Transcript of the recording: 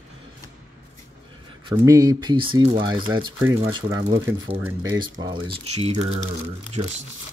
For me, PC-wise, that's pretty much what I'm looking for in baseball is Jeter or just